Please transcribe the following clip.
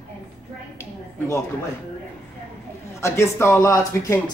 We walked away. Against all odds, we came.